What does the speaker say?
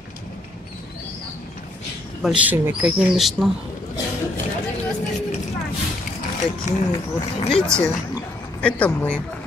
Большими, конечно. Такими вот. Видите, это мы.